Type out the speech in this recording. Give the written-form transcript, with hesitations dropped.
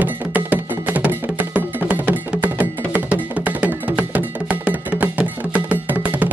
(no speech)